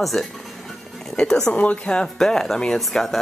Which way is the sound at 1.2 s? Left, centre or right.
Centre.